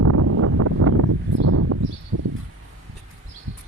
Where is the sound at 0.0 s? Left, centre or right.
Right.